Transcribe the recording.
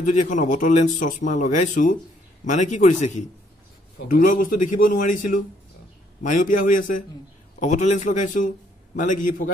যদি এখন অৱতল লেন্স চশমা লগাইছো, মানে কি কৰিছে সি? দূৰৰ বস্তু দেখিব নোৱাৰিছিলো, মায়োপিয়া হৈ আছে। অৱতল লেন্স লগাইছো মানে কি সি ফকাচ।